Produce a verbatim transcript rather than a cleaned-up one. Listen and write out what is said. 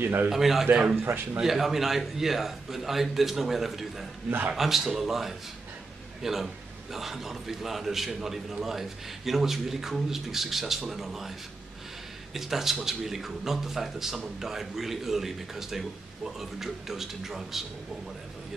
You know, I mean, I can't- their impression maybe? Yeah, I mean, I yeah, but I there's no way I'd ever do that. No. I'm still alive. You know, a lot of people in our industry are not even alive. You know what's really cool is being successful and alive. It's, that's what's really cool. Not the fact that someone died really early because they were overdosed in drugs or, or whatever. You